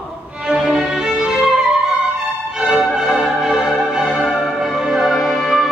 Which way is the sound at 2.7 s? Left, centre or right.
Centre.